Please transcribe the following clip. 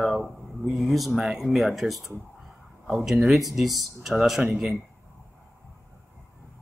We use my email address too. I will generate this transaction again.